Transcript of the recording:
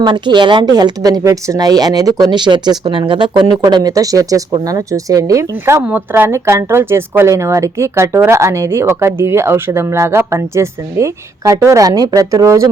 మనకి ఎలాంటి health benefits ఉన్నాయి అనేది కొన్ని షేర్ చేసుకున్నాను కదా, కొన్ని కూడా మీతో షేర్ చేసుకుంటున్నాను, చూసేయండి. ఇంకా మూత్రాన్ని కంట్రోల్ చేసుకోలేని వారికి కటోరా అనేది ఒక దివ్య ఔషధం లాగా పనిచేస్తుంది. కటోరాన్ని ప్రతిరోజు